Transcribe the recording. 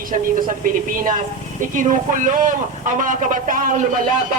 Dito sa Pilipinas, ikinukulong ang mga kabataang lumalaban.